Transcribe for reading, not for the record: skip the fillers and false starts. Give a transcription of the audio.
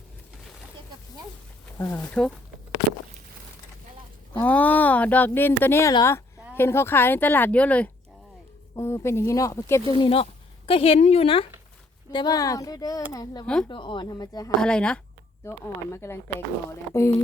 เก็บกับเนี้ย เออทุ อ๋อ ดอกดินตัวเนี้ยเหรอ เห็นเขาขายในตลาดเยอะเลย ใช่ เออเป็นอย่างนี้เนาะไปเก็บตรงนี้เนาะ ก็เห็นอยู่นะ แต่ว่า ตัวอ่อนด้วยเด้อฮะระวังตัวอ่อนค่ะมันจะหัก อะไรนะ ตัวอ่อนมันกำลังแตกหน่อเลย เออ